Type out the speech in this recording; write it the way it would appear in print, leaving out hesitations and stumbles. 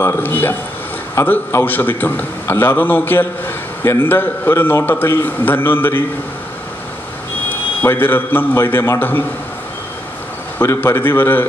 അത് ഔഷധിക്കുണ്ട്. അല്ലാതെ നോക്കിയാൽ എന്റെ ഒരു നോട്ടത്തിൽ ധന്വന്തരി, വൈദ്യരത്നം, വൈദ്യമഠം ഒരു പരിധിവരെ